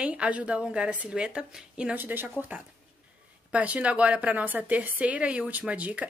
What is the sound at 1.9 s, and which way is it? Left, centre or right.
A woman's voice, right.